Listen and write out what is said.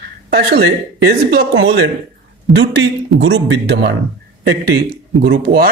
আসলে S block মৌলের দুটি গ্রুপ বিদ্যমান, একটি গ্রুপ 1।